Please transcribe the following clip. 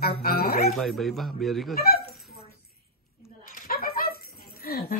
Iba-iba, iba-iba. Very good.